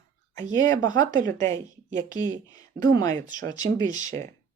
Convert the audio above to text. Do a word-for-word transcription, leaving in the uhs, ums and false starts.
А є багато людей, які думають, що чим більше